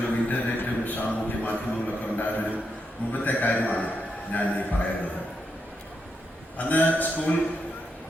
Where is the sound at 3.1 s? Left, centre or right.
Left.